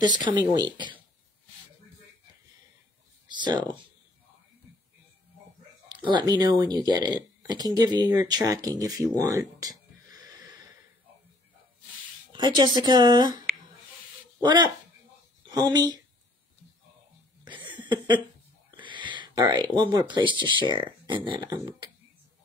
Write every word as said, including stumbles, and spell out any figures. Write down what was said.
This coming week. So let me know when you get it. I can give you your tracking if you want. Hi, Jessica. What up, homie? All right, one more place to share, and then I'm